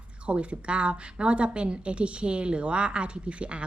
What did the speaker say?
โควิด-19 ไม่ว่าจะเป็น ATK หรือว่า RT-PCR.